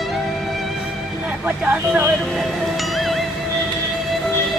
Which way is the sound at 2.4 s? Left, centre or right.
Centre.